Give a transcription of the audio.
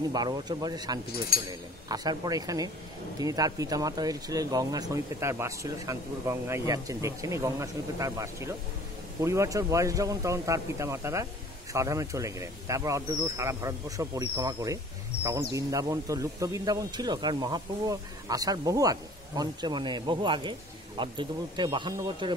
তিনি 12 বছর বয়সে শান্তিপুরে চলে এলেন। আসার পর এখানে তিনি তার পিতামাতা ছিল গঙ্গা সমীপে তার বাস ছিল, শান্তিপুর গঙ্গায় যাচ্ছেন দেখছেন, এই গঙ্গা সমীপে তার বাস ছিল। 20 বছর বয়স যখন, তখন তার পিতামাতারা স্বধামে চলে গেলেন। তারপর অদ্বৈত সারা ভারতবর্ষ পরিক্রমা করে, তখন বৃন্দাবন তো লুপ্ত বৃন্দাবন ছিল, কারণ মহাপ্রভু আসার বহু আগে, মানে বহু আগে, অদ্বৈতপুর থেকে 52 বছরে।